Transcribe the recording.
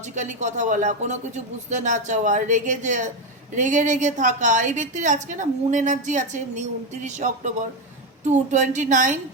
Logically কথা বলা, কোনো কিছু বুঝতে না চাওয়া, রেগে রেগে রেগে থাকা। এই ব্যক্তির আজকে না মুন এনার্জি আছে এমনি 29শে অক্টোবর 229।